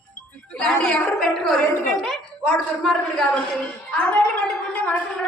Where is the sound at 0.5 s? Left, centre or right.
Centre.